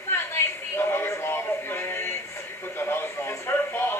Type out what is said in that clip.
Come on, Lacey. The hose wrong. You put the hose wrong. It's her fault.